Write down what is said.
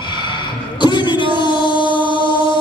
Criminal.